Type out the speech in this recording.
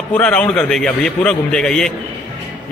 पूरा राउंड कर देगी। अब ये पूरा घूम जाएगा ये।